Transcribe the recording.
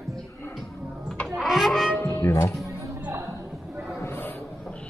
You know.